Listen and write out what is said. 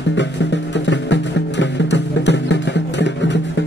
(no speech)